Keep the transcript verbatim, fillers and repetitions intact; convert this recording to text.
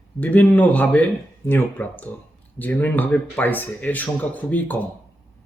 বিভিন্নভাবে নিয়োগপ্রাপ্ত, জেনুইনভাবে পাইছে, এর সংখ্যা খুবই কম।